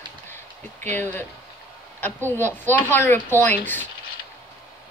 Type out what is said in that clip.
Okay, I put 400 points.